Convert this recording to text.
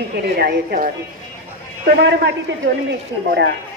আয়োজন। তোমার মাটিতে জন্মেছি মোরা।